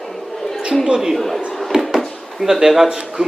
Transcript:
충돌이 일어나지. 그러니까 내가 그